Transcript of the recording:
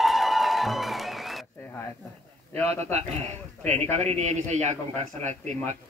Se haetaan. Joo, treenikaveri Niemisen Jaakon kanssa lähdettiin matkaan.